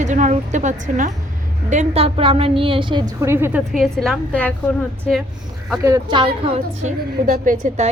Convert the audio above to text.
জন্য আর উঠতে পারছে না। দেন তারপর আমরা নিয়ে এসে ঝুড়ির ভিতর ধুয়েছিলাম। তো এখন হচ্ছে ওকে চাল খাওয়াচ্ছি, ক্ষুধা পেয়েছে তাই।